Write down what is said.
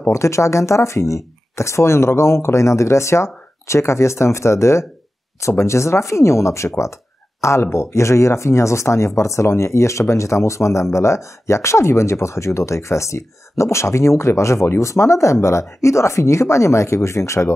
Laporty czy agenta Rafinhi. Tak swoją drogą, kolejna dygresja, ciekaw jestem wtedy, co będzie z Rafinhą na przykład. Albo jeżeli Rafinha zostanie w Barcelonie i jeszcze będzie tam Ousmane Dembele, jak Xavi będzie podchodził do tej kwestii? No bo Xavi nie ukrywa, że woli Ousmana Dembele i do Rafinhi chyba nie ma jakiegoś większego.